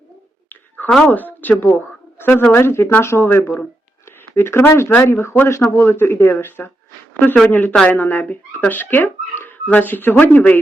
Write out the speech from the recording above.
Хаос чи Бог – все залежить від нашого вибору. Відкриваєш двері, виходиш на вулицю і дивишся. Хто сьогодні літає на небі? Пташки? Значить, сьогодні вийду.